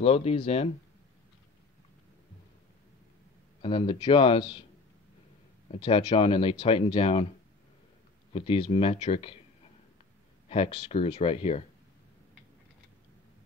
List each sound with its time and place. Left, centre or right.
0.0 s speech: left
3.6 s speech: centre
5.8 s speech: centre
8.3 s speech: centre
10.5 s speech: centre